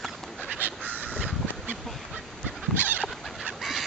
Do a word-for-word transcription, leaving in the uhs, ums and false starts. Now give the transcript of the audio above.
(no speech)